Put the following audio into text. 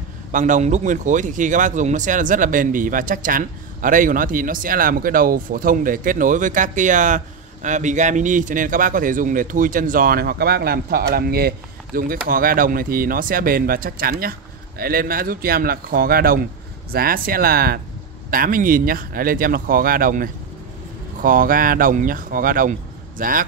Bằng đồng đúc nguyên khối thì khi các bác dùng nó sẽ rất là bền bỉ và chắc chắn. Ở đây của nó thì nó sẽ là một cái đầu phổ thông để kết nối với các cái bình ga mini, cho nên các bác có thể dùng để thui chân giò này, hoặc các bác làm thợ làm nghề dùng cái khò ga đồng này thì nó sẽ bền và chắc chắn nhá. Đấy, lên mã giúp cho em là khò ga đồng, giá sẽ là 80.000 nhá. Đấy, lên cho em là khò ga đồng này, khò ga đồng nhá, khò ga đồng giá.